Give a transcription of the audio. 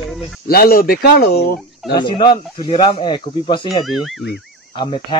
Lalo bekar lo. Lalo. Lasi non Tuliram kopi pusi hedi. Amethang.